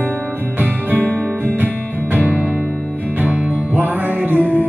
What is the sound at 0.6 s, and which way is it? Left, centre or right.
Music, right.